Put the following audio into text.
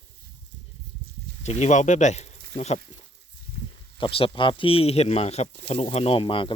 จักอีเว้าแบบใดนะครับ กับสภาพที่เห็นมาครับ ทะนุถนอมมาก็